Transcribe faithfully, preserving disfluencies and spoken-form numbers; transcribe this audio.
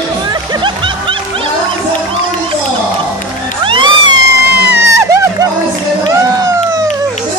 La danza al público. Ahora sí le toca.